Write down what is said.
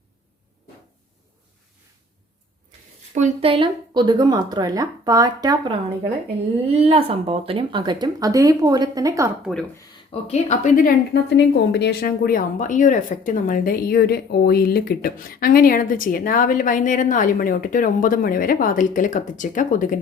പുൽത്തൈലം കൊതുക് മാത്രമല്ല, പാറ്റ, പ്രാണികൾ എല്ലാ സംഭവത്തിനും അകറ്റും. അതേപോലെ തന്നെ കർപ്പൂരവും. ഓക്കെ, അപ്പോൾ ഇത് രണ്ടെണ്ണത്തിനെയും കോമ്പിനേഷനും കൂടി ആകുമ്പോൾ ഈ ഒരു എഫക്റ്റ് നമ്മളുടെ ഈ ഒരു ഓയിലിൽ കിട്ടും. അങ്ങനെയാണ് ഇത് ചെയ്യുക. രാവിലെ വൈകുന്നേരം 4 മണി തൊട്ടിട്ട് ഒരു 9 മണി വരെ വാതിൽക്കൽ കത്തിച്ചേക്കുക. കൊതുകിന്റെ.